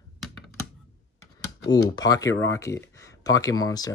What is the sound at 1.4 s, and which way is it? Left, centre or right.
Speech, centre.